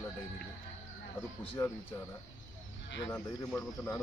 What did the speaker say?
ಡೈರಿಲಿ. ಅದು ಖುಷಿಯಾದ ವಿಚಾರ. ಈಗ ನಾನು ಡೈರಿ ಮಾಡ್ಬೇಕಾದ್ರೆ ನಾನು.